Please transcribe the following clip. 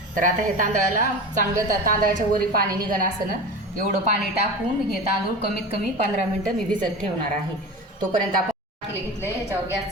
तर आता हे तांदळाला चांगलं त्या तांदळाच्या वरी पाणी निघणं असं ना, एवढं पाणी टाकून हे तांदूळ कमीत कमी 15 मिनटं मी भिजत ठेवणार आहे. तोपर्यंत आपण घेतलं, याच्यावर गॅस.